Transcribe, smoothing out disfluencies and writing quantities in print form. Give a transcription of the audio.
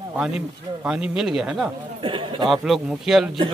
पानी मिल गया है ना, तो आप लोग मुखिया जी।